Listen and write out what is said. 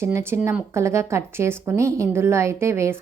చిన్న చిన్న ముక్కలుగా కట్ చేసుకుని ఇందులో అయితే.